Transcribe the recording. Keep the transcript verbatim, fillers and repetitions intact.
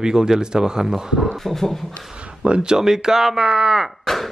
Beagle ya le está bajando. ¡Manchó mi cama!